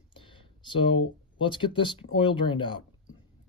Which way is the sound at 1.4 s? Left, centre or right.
Centre.